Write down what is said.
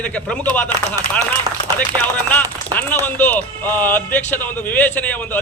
ಇದಕ್ಕೆ ಪ್ರಮುಖವಾದಂತಹ ಕಾರಣ. ಅದಕ್ಕೆ ಅವರನ್ನ ನನ್ನ ಒಂದು ಅಧ್ಯಕ್ಷದ ಒಂದು ವಿವೇಚನೆಯ ಒಂದು.